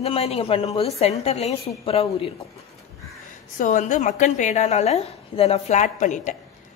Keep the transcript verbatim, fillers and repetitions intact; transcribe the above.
இந்த மாதிரி நீங்கள் பண்ணும்போது சென்டர்லேயும் சூப்பராக ஊறி இருக்கும். ஸோ வந்து மக்கன் பேடானால இதை நான் ஃப்ளாட் பண்ணிட்டேன்.